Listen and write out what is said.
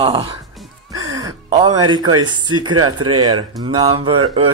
Amerikai Secret Rare number.